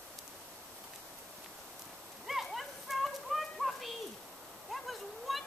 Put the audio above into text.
That was so good, puppy! That was wonderful.